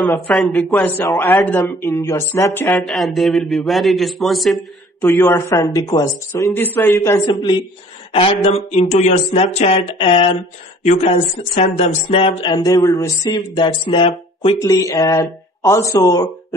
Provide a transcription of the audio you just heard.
A friend request or add them in your Snapchat, and they will be very responsive to your friend request. So in this way you can simply add them into your Snapchat and you can send them snaps and they will receive that snap quickly and also